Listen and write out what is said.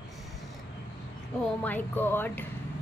Oh my God.